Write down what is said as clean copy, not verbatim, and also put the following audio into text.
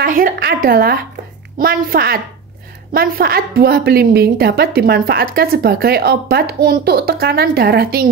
Terakhir adalah manfaat. Manfaat buah belimbing dapat dimanfaatkan sebagai obat untuk tekanan darah tinggi.